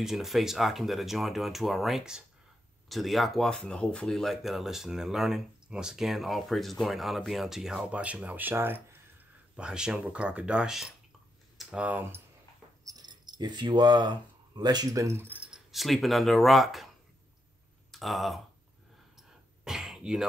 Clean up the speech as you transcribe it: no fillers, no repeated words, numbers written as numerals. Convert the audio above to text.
Using the face Akim that are joined onto our ranks, to the Akwath and the hopefully elect that are listening and learning. Once again, all praises, glory, and honor be unto Yahweh Bashem Yahushai, Bahashem Rakar Kadash. If you, unless you've been sleeping under a rock, you know,